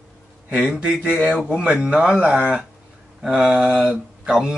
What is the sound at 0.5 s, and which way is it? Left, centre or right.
Speech, centre.